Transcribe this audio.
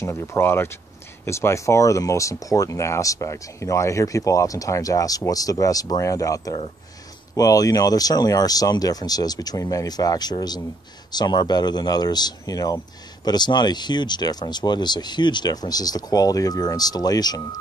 Of your product is by far the most important aspect. You know, I hear people oftentimes ask, what's the best brand out there? Well, you know, there certainly are some differences between manufacturers, and some are better than others, you know, but it's not a huge difference. What is a huge difference is the quality of your installation.